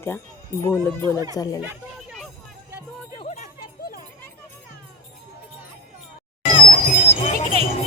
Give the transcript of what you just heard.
त्या बोलत बोलत चाललेल्या.